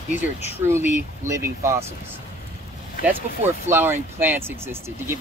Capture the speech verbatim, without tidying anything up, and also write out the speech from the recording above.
These are truly living fossils. That's before flowering plants existed, to give